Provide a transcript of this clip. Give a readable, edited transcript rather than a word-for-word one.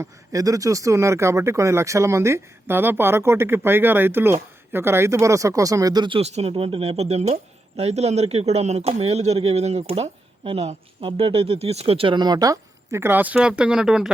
ఎదురు చూస్తూ ఉన్నారు కాబట్టి కొన్ని లక్షల మంది, దాదాపు అరకోటికి పైగా రైతులు ఈ యొక్క రైతు భరోసా కోసం ఎదురు చూస్తున్నటువంటి నేపథ్యంలో రైతులందరికీ కూడా మనకు మేలు జరిగే విధంగా కూడా ఆయన అప్డేట్ అయితే తీసుకొచ్చారనమాట. ఇక రాష్ట్ర వ్యాప్తంగా ఉన్నటువంటి